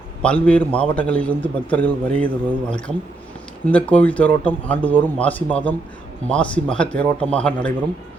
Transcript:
பல்வேறு மாவட்டங்களிலிருந்து பக்தர்கள் வருகை தருவது வழக்கம். இந்த கோவில் தேரோட்டம் ஆண்டுதோறும் மாசி மாதம் மாசி மக தேரோட்டமாக நடைபெறும்.